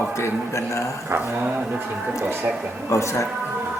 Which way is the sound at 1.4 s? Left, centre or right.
Right.